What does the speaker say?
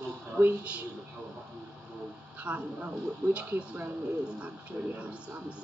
which time, which keyframe is actually have some.